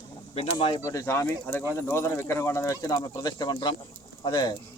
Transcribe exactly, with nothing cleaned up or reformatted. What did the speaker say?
பின்னமாயப்பட்ட சாமி. அதுக்கு வந்து நூதன விக்கிரகம் கொண்டாந்து வச்சு நாம் பிரதிஷ்டை பண்ணுறோம். அது.